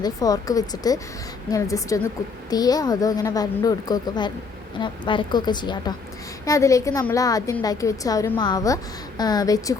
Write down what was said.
Fork വെച്ചിട്ട് ഇങ്ങനെ just ഒന്ന് കുത്തിയോ അതോ ഇങ്ങനെ വരണ്ട് കൊടുക്കുകയൊക്കെ ഇങ്ങനെ വരക്കുകയൊക്കെ ചെയ്യാം കേട്ടോ. ഇനി അതിലേക്ക് നമ്മൾ ആദ്യം ഉണ്ടാക്കി വെച്ച ആ ഒരു മാവ് വെച്ച്.